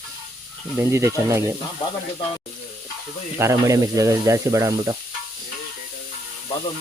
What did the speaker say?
ಬೆಂದಿದೆ ಚೆನ್ನಾಗಿ. ಖಾರ ಮೀಡಿಯಮ್ ಮಿಕ್ಸ್, ಜಾಸ್ತಿ ಬೇಡ ಅಂದ್ಬಿಟ್ಟು.